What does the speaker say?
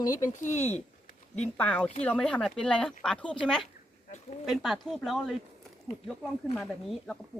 รงนี้เป็นที่ดินเปล่าที่เราไม่ได้ทำอะไรเป็นอะไรนะป่าทูบใช่ไหม เป็นป่าทูบแล้วเลยขุดยกร่องขึ้นมาแบบนี้แล้วก็ปลูก